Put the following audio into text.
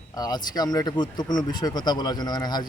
আজকে আমরা একটা গুরুত্বপূর্ণ বিষয়ে কথা বলার জন্য এখানে হাজির।